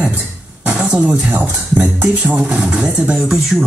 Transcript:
Hebt. Dataloid helpt met tips waarop u moet letten bij uw pensioen.